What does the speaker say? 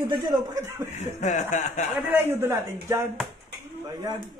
Ayuda dyan, oh. Pakita na ayuda natin dyan. Bayan.